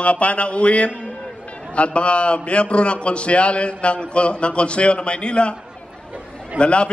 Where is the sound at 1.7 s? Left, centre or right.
Left.